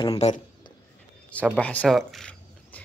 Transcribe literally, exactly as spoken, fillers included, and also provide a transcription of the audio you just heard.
برد. صباح صقر.